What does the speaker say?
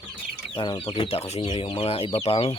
Para mapakita ko sa inyo yung mga iba pang.